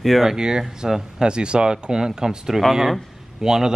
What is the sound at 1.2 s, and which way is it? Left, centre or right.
Speech, right.